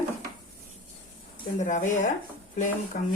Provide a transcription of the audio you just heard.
இந்த ரவையை ஃப்ளேம் கம்மி.